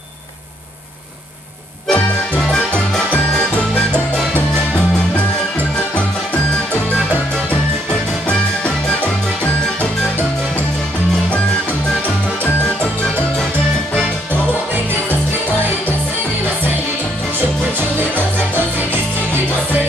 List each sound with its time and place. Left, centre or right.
1.9 s music: left
8.3 s music: left